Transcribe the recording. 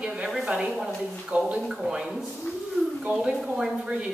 Give everybody one of these golden coins. Golden coin for you.